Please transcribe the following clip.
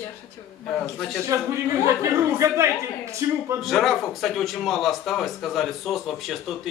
Я шучу. Значит, Сейчас будем играть в игру, угадайте, к чему подводит. Жирафов, кстати, очень мало осталось. Сказали, СОС вообще 100 тысяч.